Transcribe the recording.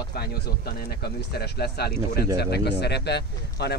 Hatványozottan ennek a műszeres leszállító rendszernek a szerepe, hanem